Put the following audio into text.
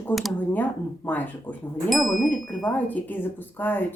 Кожного дня, ну, майже кожного дня, вони відкривають, якісь запускають.